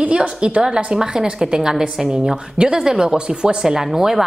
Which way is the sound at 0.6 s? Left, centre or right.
Right.